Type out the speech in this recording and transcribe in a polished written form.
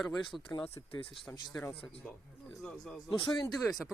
Вийшло 13 тисяч, там 14. Да. Ну, за Ну що він дивився?